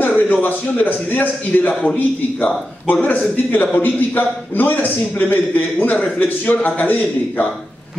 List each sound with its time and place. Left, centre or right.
0.0 s a man's voice: left
1.7 s a man's voice: centre
2.4 s a man's voice: left